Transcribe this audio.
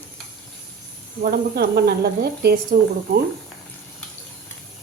உடம்புக்கு ரொம்ப நல்லது, டேஸ்ட்டும் கொடுக்கும்.